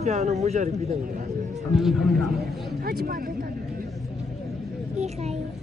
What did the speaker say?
کیا نا مجھے ریپیٹ ہے۔